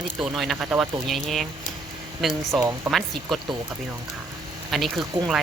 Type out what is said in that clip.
ที่ตัวน้อยนะคะ แต่ว่าตัวใหญ่แฮง หนึ่ง สอง ประมาณ 10 กว่าตัวค่ะพี่น้องค่ะ อันนี้คือกุ้งลาย